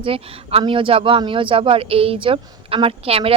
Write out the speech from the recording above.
যে আমিও যাব, আমিও যাব। আর এই যে আমার ক্যামেরা।